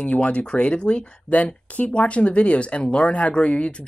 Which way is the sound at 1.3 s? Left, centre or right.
Left.